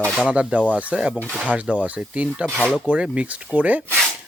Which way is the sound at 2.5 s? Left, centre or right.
Centre.